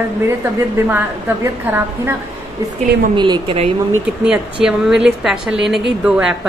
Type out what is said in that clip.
मेरे तबीयत खराब थी ना, इसके लिए मम्मी लेकर आई। मम्मी कितनी अच्छी है, मम्मी मेरे लिए स्पेशल लेने गई 2 एप्पल।